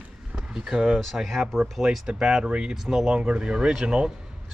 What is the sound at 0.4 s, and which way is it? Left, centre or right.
Speech, centre.